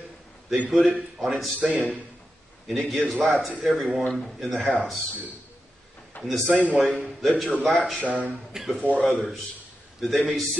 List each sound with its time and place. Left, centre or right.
0.7 s speech: centre
6.2 s speech: centre